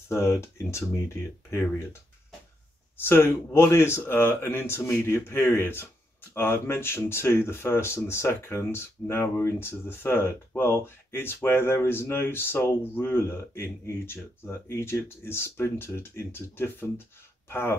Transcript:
Third Intermediate Period. So what is an intermediate period? I've mentioned two, the first and the second. Now we're into the third. Well, it's where there is no sole ruler in Egypt, that Egypt is splintered into different power